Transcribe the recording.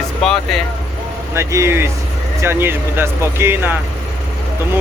Спати. Надіюсь, ця ніч буде спокійна. Тому